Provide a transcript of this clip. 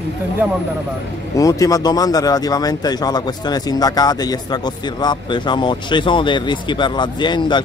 Intendiamo andare avanti. Un'ultima domanda relativamente, diciamo, alla questione sindacale, gli extracosti RAP, diciamo, ci sono dei rischi per l'azienda? Il